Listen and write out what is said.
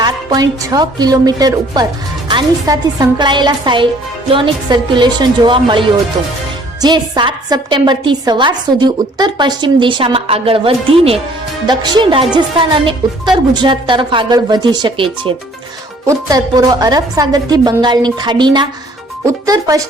7.6 kilometre ઉપર આની સાથે સંકળાયેલા સાયક્લોનિક સર્ક્યુલેશન જોવા મળ્યું હતું, જે 7 સપ્ટેમ્બરથી સવાર સુધી ઉત્તર પશ્ચિમ દિશામાં આગળ વધીને દક્ષિણ રાજસ્થાન અને ઉત્તર ગુજરાત તરફ આગળ વધી શકે છે. ઉત્તર પૂર્વ અરબ સાગરથી બંગાળની ખાડીના ઉત્તર પશ્ચિમ.